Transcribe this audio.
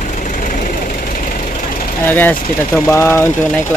Ayo guys, kita coba untuk naik.